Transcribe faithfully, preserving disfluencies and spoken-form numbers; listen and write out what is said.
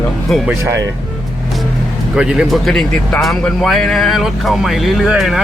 ไม่ใช่ ก็อย่าลืมกดกระดิ่งติดตามกันไว้นะฮะรถเข้าใหม่เรื่อยๆนะ